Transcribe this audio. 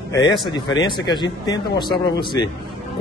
É essa diferença que a gente tenta mostrar para você.